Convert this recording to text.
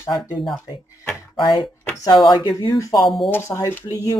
Don't do nothing, right? So I give you far more, so hopefully you